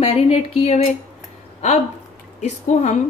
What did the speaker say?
Marinate किए हुए। अब इसको हम